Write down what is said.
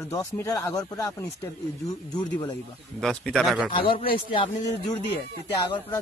10 metre আগৰ পৰা আপুনি ষ্টেপ জোৰ দিব লাগিব। 10 মিটাৰ আগৰ পৰা। আগৰ পৰা আপুনি যদি জোৰ দিয়ে, তেতিয়া আগৰ পৰা।